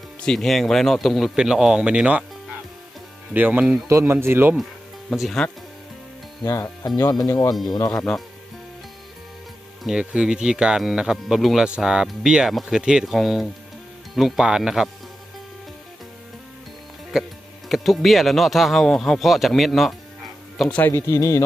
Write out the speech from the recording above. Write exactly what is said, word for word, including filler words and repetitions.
สีดแห้งไปแล้วเนาะตรงเป็นละอองแบบนี้เนาะ เดี๋ยวมันต้นมันสิล้ม มันสิหัก เนี่ยอันยอดมันยังอ่อนอยู่เนาะครับเนาะ นี่คือวิธีการนะครับบำรุงรักษาเบี้ยมะเขือเทศของ ลุงปานนะครับ ก็ก็ทุกเบี้ยแหล้วเนาะถ้าเฮาเฮาเพาะจากเม็ดเนาะ ต้องใช้วิธีนี้เนาะ